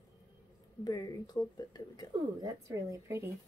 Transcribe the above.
Very wrinkled, but there we go. Ooh, that's really pretty.